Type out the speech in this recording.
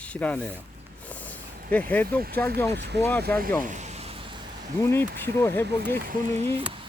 실하네요. 해독작용, 소화작용, 눈의 피로 회복에 효능이